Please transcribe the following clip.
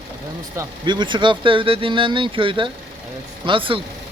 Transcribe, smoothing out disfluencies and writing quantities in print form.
Efendim ustam. 1,5 hafta evde dinlendin köyde. Evet. Nasıl?